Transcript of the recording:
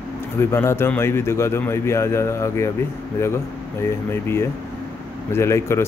अभी बनाता हूँ, मैं भी दिखा दूँ, मैं भी आ गया अभी। देखो मैं भी है, मुझे लाइक करो।